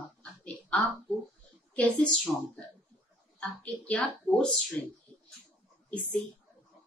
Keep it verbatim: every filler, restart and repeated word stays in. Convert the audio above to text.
अपने आप को कैसे स्ट्रॉन्ग करोगे, आपके क्या कोर स्ट्रेंथ है, इसे।